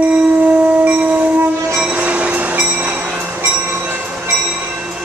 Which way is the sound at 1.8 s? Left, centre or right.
Right.